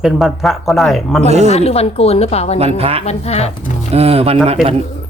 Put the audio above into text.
เป็นวันพระก็ได้มัน วันพระหรือวันโกนหรือเปล่าวัน วันพระ วันพระ ครับ เออวัน ถ้าเป็น วัน